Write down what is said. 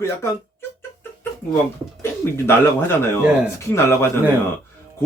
약간 쭉쭉쭉쭉 막 뺑 이렇게 날라고 하잖아요. 네. 스킹 날라고 하잖아요.